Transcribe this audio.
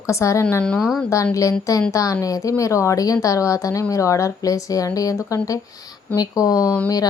ఒకసారి నన్ను దాని లెంత్ ఎంత అనేది మీరు అడిగిన తర్వాతనే మీరు ఆర్డర్ ప్లేస్ చేయండి. ఎందుకంటే మీకు మీరు.